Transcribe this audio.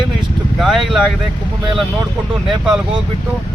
ಇಷ್ಟು ಗಾಯಗಳಾಗಿದೆ. ಕುಂಭಮೇಳ ನೋಡಿಕೊಂಡು ನೇಪಾಲ್ಗೆ ಹೋಗ್ಬಿಟ್ಟು.